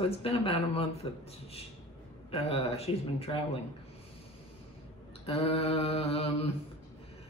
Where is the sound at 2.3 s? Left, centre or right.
Centre.